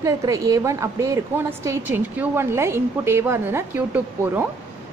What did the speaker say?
இருக்கிற A1 அப்படியே இருக்கும், ஆனால் state change. Q1ல input ஏவாக இருந்ததுன்னா Q2க்கு போகிறோம்.